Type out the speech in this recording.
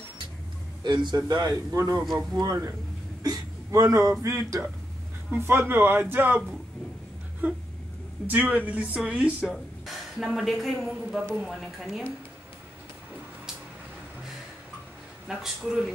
El Shaddai, Bwana wa mabwana, Bwana wa vita, mfalme wa ajabu, jiwe lilisoisha. Na Mordekai, Mungu Baba umwonekanie. Na kushukuru.